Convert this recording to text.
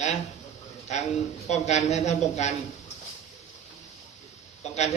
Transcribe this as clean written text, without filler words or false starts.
นะ ทางป้องกันนะท่านป้องกัน